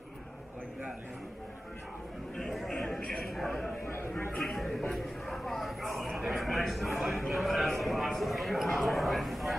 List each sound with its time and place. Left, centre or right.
2.3 s a man's voice: centre
3.8 s chatter: left
4.4 s speech: centre